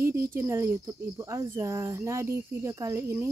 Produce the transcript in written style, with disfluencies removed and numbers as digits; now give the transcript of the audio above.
Di channel YouTube Ibu Alza. Nah, di video kali ini